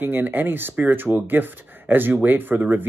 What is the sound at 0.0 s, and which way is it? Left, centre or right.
Speech, right.